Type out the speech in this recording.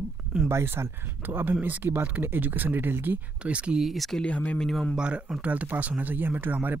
22 साल। तो अब हम इसकी बात करें एजुकेशन डिटेल की, तो इसके लिए हमें मिनिमम 12th पास होना चाहिए। हमें हमारे।